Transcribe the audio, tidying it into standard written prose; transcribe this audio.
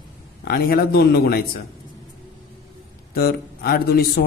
आणि ह्याला 2 न गुणायचं, तर 8 दोन्ही 16.